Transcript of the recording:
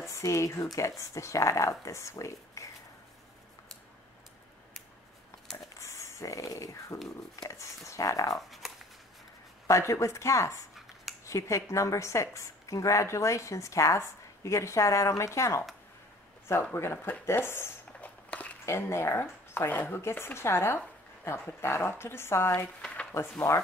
Let's see who gets the shout out this week. Let's see who gets the shout out. Budget with Cass. She picked number 6. Congratulations, Cass. You get a shout out on my channel. So we're going to put this in there so I know who gets the shout out. And I'll put that off to the side. Let's mark.